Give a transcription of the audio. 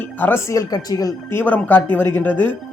அரசியல் கட்சிகள் தீவிரம் காட்டி வருகின்றது.